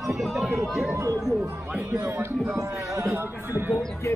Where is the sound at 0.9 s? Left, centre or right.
Right.